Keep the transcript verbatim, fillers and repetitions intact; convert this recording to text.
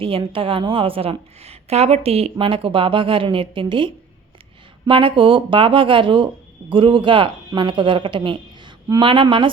ఎంతగానో అవసరం. కాబట్టి మనకు బాబాగారు నేర్పింది, మనకు బాబాగారు గురువుగా మనకు దొరకటమే. మన మనసు.